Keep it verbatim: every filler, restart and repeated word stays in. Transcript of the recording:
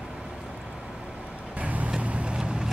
(no speech)